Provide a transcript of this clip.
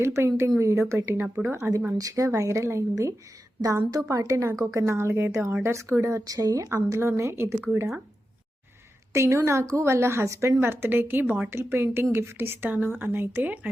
Painting video పెట్టినప్పుడు అది మంచిగా వైరల్ అయింది. దాంతోపాటే నాకు ఒక 4-5 ఆర్డర్స్ కూడా వచ్చాయి. అందులోనే ఇది కూడా. తిను నాకు వాళ్ళ హస్బెండ్ బర్త్డేకి bottle painting gift ఇస్తాను అని అయితే.